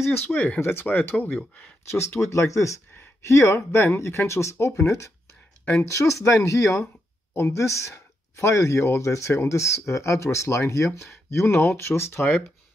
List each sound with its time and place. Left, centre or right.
0.3 s speech: left
0.6 s speech: left
1.9 s speech: left
3.5 s speech: left